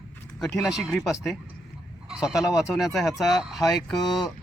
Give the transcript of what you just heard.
कठीण अशी ग्रीप असते. स्वतःला वाचवण्याचा ह्याचा हा एक.